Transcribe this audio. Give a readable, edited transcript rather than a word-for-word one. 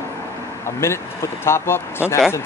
A minute to put the top up. Okay.